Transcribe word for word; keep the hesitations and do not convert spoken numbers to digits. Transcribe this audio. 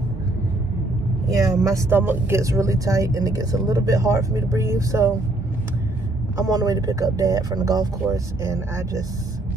Yeah, my stomach gets really tight and it gets a little bit hard for me to breathe. So I'm on the way to pick up Dad from the golf course, and I just